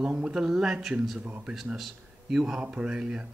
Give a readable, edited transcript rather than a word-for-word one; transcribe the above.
Along with the legends of our business, Juha Parhelia